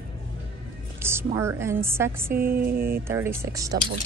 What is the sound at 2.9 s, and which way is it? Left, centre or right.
Speech, centre.